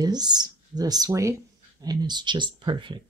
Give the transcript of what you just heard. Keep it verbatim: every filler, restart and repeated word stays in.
Is this way, and it's just perfect.